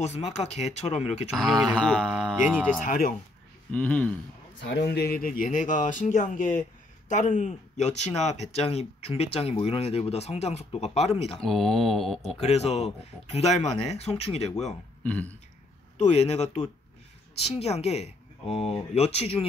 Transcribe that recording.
벗으면 아까 개처럼 이렇게 정령이 되고 얘는 이제 사령. 사령 되는 얘네가 신기한 게 다른 여치나 배짱이, 중배짱이 뭐 이런 애들보다 성장 속도가 빠릅니다. 그래서 2달 만에 성충이 되고요. 또 얘네가 또 신기한 게 여치 중에.